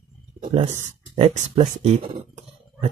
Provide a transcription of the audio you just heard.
plus x plus 8. At